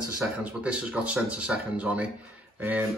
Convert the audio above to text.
Seconds, but this has got sensor seconds on it.